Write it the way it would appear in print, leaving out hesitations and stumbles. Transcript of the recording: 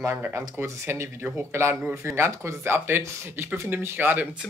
Mal ein ganz kurzes Handyvideo hochgeladen, nur für ein ganz kurzes Update. Ich befinde mich gerade im Zimmer.